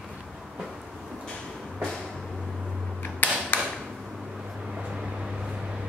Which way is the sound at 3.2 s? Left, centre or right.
Left.